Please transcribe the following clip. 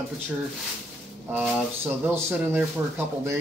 Temperature. So they'll sit in there for a couple days.